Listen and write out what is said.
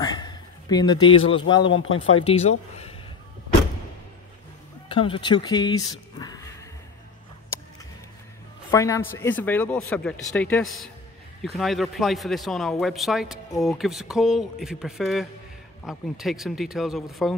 Being the diesel as well, the 1.5 diesel. Comes with two keys. Finance is available, subject to status. You can either apply for this on our website or give us a call if you prefer. I can take some details over the phone.